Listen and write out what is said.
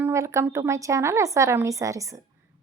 Welcome to my channel SR Ramani Sarees.